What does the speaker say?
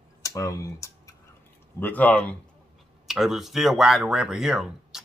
Because if it's still wide and rampant here,